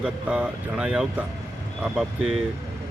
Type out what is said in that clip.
વિસંગતતા જણાઈ આવતા આ બાબતે.